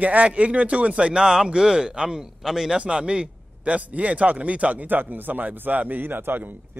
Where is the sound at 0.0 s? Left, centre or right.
Right; by 2.8 s centre.